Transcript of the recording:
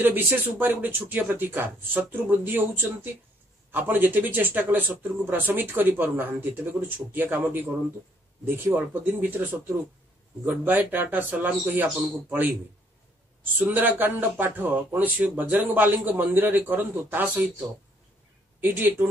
ବିଶେଷ ଉପାୟରେ ଗୋଟେ ଛୋଟିଆ ପ୍ରତିକାର। ଶତ୍ରୁ ବୃଦ୍ଧି ହେଉଛନ୍ତି, ଆପଣ ଯେତେ ବି ଚେଷ୍ଟା କଲେ ଶତ୍ରୁଙ୍କୁ ପ୍ରଶମିତ କରିପାରୁନାହାନ୍ତି, ତେବେ ଗୋଟେ ଛୋଟିଆ କାମଟି କରନ୍ତୁ, ଦେଖିବେ ଅଳ୍ପ ଦିନ ଭିତରେ ଶତ୍ରୁ ଗୁଡ୍ ବାଏ, ଟାଟା, ସଲାମ କହି ଆପଣଙ୍କୁ ପଳେଇବେ। ସୁନ୍ଦରାକାଣ୍ଡ ପାଠ କୌଣସି ବଜରଙ୍ଗବାଲିଙ୍କ ମନ୍ଦିରରେ କରନ୍ତୁ। ତା ସହିତ ଏଇଠି।